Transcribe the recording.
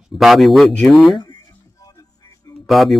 Bobby Witt Jr. Bobby